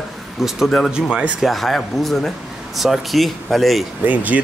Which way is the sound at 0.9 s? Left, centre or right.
Centre.